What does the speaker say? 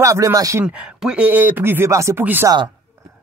Pa vle machin prive pase, poukisa?